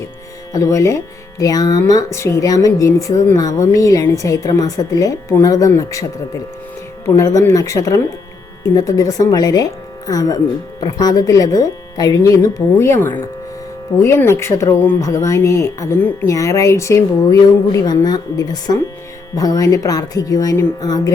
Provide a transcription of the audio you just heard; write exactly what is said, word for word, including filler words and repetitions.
അതുപോലെ രാമ ശ്രീരാമൻ ജനിച്ചത് നവമിയിലാണ്, ചൈത്രമാസത്തിലെ പുണർതം നക്ഷത്രത്തിൽ. പുണർതം നക്ഷത്രം ഇന്നത്തെ ദിവസം വളരെ പ്രഭാതത്തിലത് കഴിഞ്ഞു. ഇന്ന് പൂയമാണ്. പൂയം നക്ഷത്രവും ഭഗവാനെ, അതും ഞായറാഴ്ചയും പൂയവും കൂടി വന്ന ദിവസം ഭഗവാനെ പ്രാർത്ഥിക്കുവാനും ആഗ്രഹ.